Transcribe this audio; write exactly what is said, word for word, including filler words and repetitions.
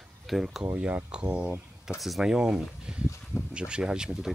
tylko jako tacy znajomi, że przyjechaliśmy tutaj.